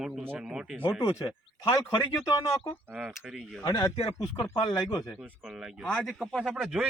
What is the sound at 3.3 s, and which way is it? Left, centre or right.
Speech, centre.